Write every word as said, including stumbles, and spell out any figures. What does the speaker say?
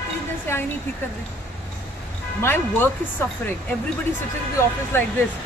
तीन दिन से आई नहीं, ठीक कर दे। My work is suffering. Everybody sitting in the office like this.